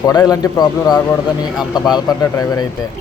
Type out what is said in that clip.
కూడా ఇలాంటి ప్రాబ్లం రాకూడదని అంత బాధపడ్డ డ్రైవర్ అయితే.